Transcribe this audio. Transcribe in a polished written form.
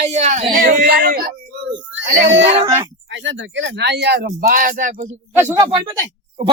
યાર. અરે, ઉભા રહો. અરે, આટલા ધકેલા ના યાર, રંભા આયા હતા પછી. એ છોકરા, પાણી બતાય.